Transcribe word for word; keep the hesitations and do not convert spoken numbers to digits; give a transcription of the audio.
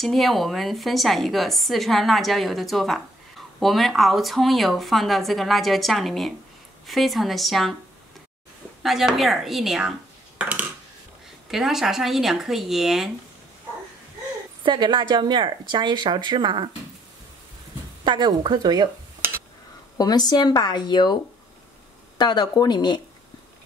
今天我们分享一个四川辣椒油的做法。我们熬葱油放到这个辣椒酱里面，非常的香。辣椒面儿一凉，给它撒上一两颗盐，再给辣椒面儿加一勺芝麻，大概五克左右。我们先把油倒到锅里面。